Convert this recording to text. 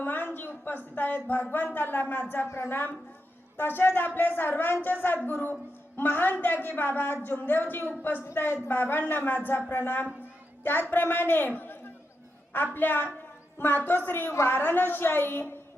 हनुमानजी उपस्थित आहेत, भगवंताला माझा प्रणाम. तसेच आपले सर्वांचे सद्गुरू महान त्यागी बाबा जुमदेवजी उपस्थित आहेत, बाबांना माझा प्रणाम. त्याचप्रमाणे आपल्या मातोश्री वाराणसी आई.